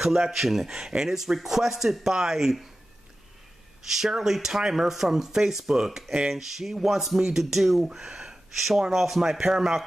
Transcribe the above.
Collection, and it's requested by Shirley Timer from Facebook, and she wants me to do showing off my Paramount.